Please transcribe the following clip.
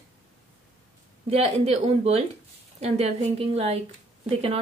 They are in their own world and they are thinking like they cannot.